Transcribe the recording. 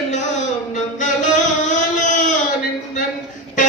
எல்லாம் நந்தலாலா நின்னன்.